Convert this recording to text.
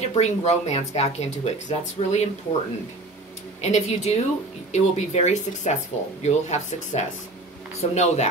To bring romance back into it, because that's really important. And if you do, it will be very successful. You'll have success. So know that.